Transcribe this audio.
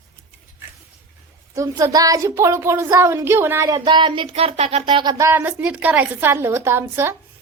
तुमचं दाजी पळू पळू जाऊन घेऊन आल्या. दळण नीट करता करता का दळणच नीट करायचं चाललं होतं आमचं.